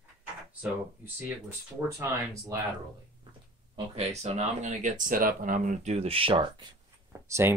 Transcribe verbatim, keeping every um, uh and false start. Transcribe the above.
So you see it was four times laterally. Okay, so now I'm gonna get set up and I'm gonna do the shark. Same.